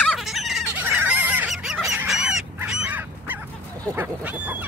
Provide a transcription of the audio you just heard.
(no speech)